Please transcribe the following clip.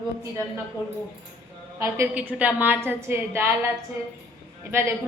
কি রান্না করব? কালকের কিছুটা মাছ আছে, ডাল আছে, এবার এগুলো।